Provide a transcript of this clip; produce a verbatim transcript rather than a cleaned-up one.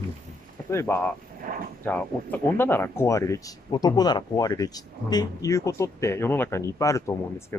例えば、じゃあ、お女ならこうあるべき、男ならこうあるべきっていうことって世の中にいっぱいあると思うんですけ